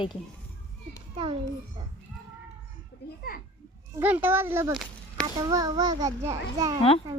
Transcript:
की. चांगलं इथं. घंटा वाजलं बघ आता, वर्गात जायला. हा?